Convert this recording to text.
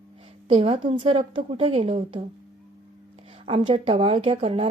तेव्हा तुमचं रक्त कुठं गेलं होतं? आमच्या टवाळक्या करणाऱ्या.